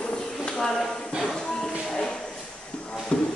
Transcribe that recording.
Čichu.